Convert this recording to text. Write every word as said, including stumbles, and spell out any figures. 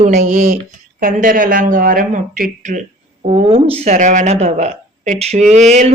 துணையே. கந்தர் அலங்காரம் முற்றிற்று. ஓம் சரவணபவ. வெற்றிவேல்.